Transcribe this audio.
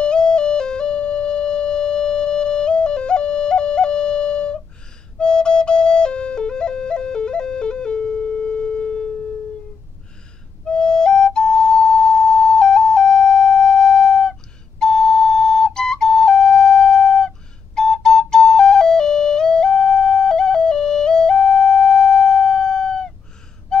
(no speech)